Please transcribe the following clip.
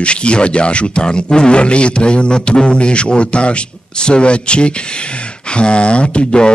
Kihagyás után újra létrejön a Trón és Oltár Szövetség. Hát ugye.